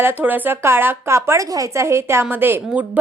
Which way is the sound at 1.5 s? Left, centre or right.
Right.